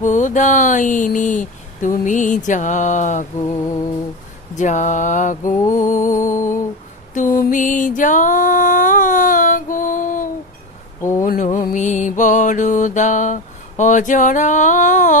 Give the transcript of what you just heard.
শুভদায়িনী তুমি জাগো জাগো তুমি জাগো। প্রণমী বরদা অজরা।